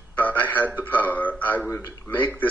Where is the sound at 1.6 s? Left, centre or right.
Left.